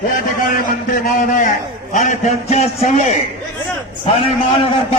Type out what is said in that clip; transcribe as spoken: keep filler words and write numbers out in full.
या ठिकाणी मंत्री महोदय आणि त्यांच्या सगळे आणि महानगर.